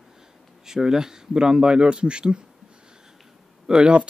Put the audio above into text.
Şöyle brandayla örtmüştüm. Böyle hafta